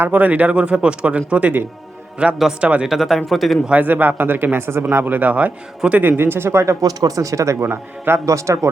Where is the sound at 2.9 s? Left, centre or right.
Centre.